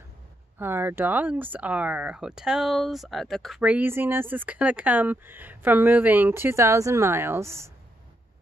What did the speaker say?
Our dogs, our hotels, the craziness is going to come from moving 2,000 miles.